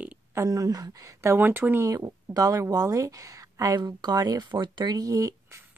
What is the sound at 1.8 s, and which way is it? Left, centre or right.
Speech, right.